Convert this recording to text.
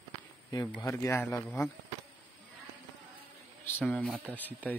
ये भर गया है लगभग। इस समय माता सीता।